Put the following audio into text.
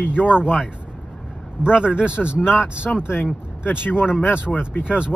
Your wife. Brother, this is not something that you want to mess with, because